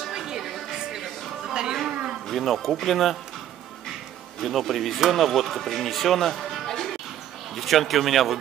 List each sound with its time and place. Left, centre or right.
0.3 s a sound: centre
1.9 s speech: centre
2.2 s speech: centre
4.4 s speech: centre